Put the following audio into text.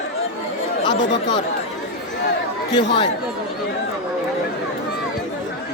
আবু বকর কি হয়?